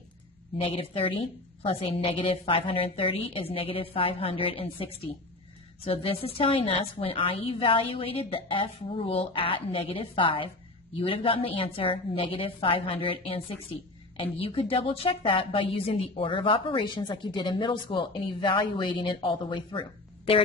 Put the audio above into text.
Negative 30 plus a negative 530 is negative 560. So this is telling us when I evaluated the F rule at negative 5, you would have gotten the answer negative 560. And you could double check that by using the order of operations like you did in middle school and evaluating it all the way through. There